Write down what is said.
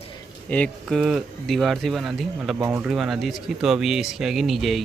एक दीवार सी बना दी, मतलब बाउंड्री बना दी इसकी, तो अब ये इसके आगे नहीं जाएगी।